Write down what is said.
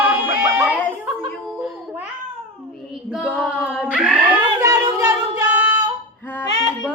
Bless you. May God रुक जाओ, रुक जाओ, रुक जाओ। Happy.